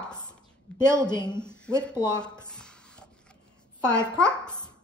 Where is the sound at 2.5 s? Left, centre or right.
Centre.